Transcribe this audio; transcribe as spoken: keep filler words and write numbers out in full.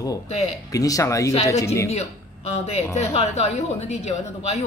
后，对，给你下了一个这禁令。嗯，对，这套的到以后，那理解那都管用。